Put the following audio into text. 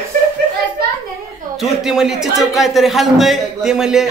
चोरटी म्हणली चिचव काहीतरी हलतंय, ते म्हणले.